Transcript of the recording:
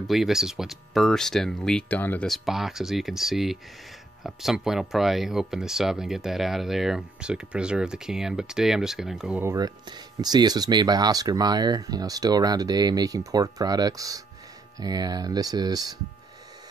I believe this is what's burst and leaked onto this box, as you can see. At some point I'll probably open this up and get that out of there so we can preserve the can, but today I'm just going to go over it. You can see this was made by Oscar Mayer, you know, still around today making pork products. And this is